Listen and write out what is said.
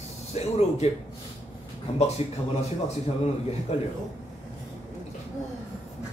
생으로 이렇게 반박씩 하거나 세 박씩 하면 이게 헷갈려요.